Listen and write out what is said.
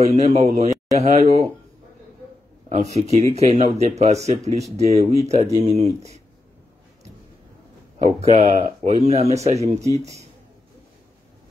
Ine maudhui yahayo, ngamfikiri kayina udépasser plus de 8 à 10 minutes. Hauka, wayi mna message mtiti,